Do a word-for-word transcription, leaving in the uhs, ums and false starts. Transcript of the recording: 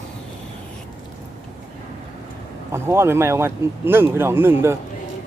ฮ้อนๆใหม่ๆออกมานึ่งพี่น้องนึ่งเด้อ